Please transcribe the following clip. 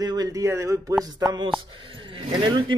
El día de hoy pues estamos en el último.